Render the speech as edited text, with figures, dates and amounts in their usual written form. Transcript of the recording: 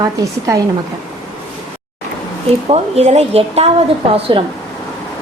தேசிகாய நமக்கு. இப்போ இதில் 8வது பாசுரம்.